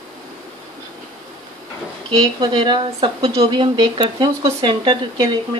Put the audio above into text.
Cake वगैरह सब कुछ जो भी हम बेक करते हैं उसको सेंटर के रेक में।